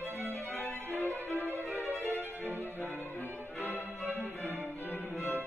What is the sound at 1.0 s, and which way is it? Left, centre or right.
Violin, left.